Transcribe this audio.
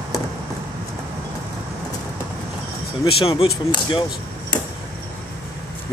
C'est un méchant bout, j'ai pas mis du gaz.